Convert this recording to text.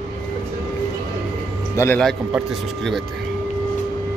Dale like, comparte, suscríbete.